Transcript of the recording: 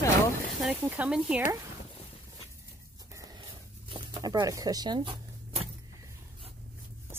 So then I can come in here. I brought a cushion.